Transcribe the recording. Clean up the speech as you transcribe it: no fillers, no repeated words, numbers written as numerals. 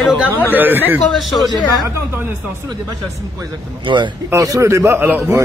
Le Gabon, le mec qu'on veut changer. Attends un instant, sur le débat, tu assumes quoi exactement? Ouais. Alors, sur le débat, alors vous